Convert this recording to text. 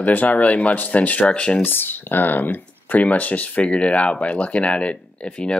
There's not really much to the instructions. Pretty much just figured it out by looking at it. If you know